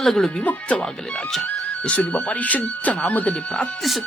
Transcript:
ವಿಮುಕ್ತವಾಗಲಿ ರಾಜ. ಯೇಸು, ನಿಮ್ಮ ಪರಿಶುದ್ಧ ನಾಮದಲ್ಲಿ ಪ್ರಾರ್ಥಿಸುತ್ತೇನೆ.